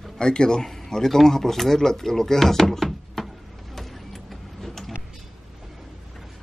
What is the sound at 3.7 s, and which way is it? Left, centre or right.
Vehicle, centre.